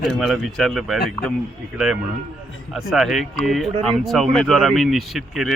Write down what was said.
मला विचारलं पाहिजे, एकदम इकडे आहे म्हणून. असं आहे की आमचा उमेदवार आम्ही निश्चित केले.